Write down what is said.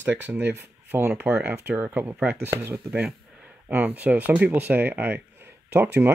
Sticks, and they've fallen apart after a couple of practices with the band. So some people say I talk too much.